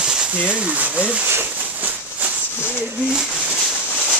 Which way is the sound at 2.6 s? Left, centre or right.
Left.